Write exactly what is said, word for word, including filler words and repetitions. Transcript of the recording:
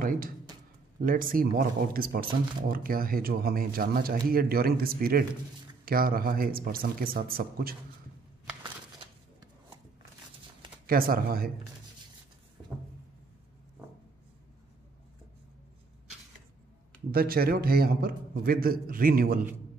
Right, let's see more about this person और क्या है जो हमें जानना चाहिए during this period, क्या रहा है इस पर्सन के साथ, सब कुछ कैसा रहा है। The chariot है यहाँ पर विद रिन्यूअल।